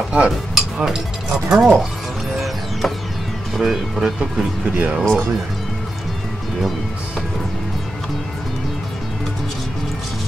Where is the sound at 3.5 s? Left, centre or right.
Centre.